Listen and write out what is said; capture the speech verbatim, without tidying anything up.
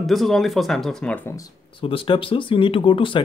This is only for Samsung smartphones. So the steps is you need to go to settings.